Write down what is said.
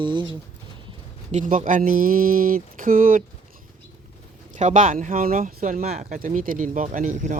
ดินบล็อกอันนี้คือแถวบ้านเฮาเนาะ ส่วนมากก็จะมีแต่ดินบล็อกอันนี้พี่น้